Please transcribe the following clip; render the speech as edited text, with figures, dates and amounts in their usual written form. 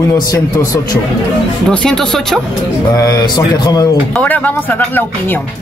108. ¿208? 180 euros. Ahora vamos a dar la opinión.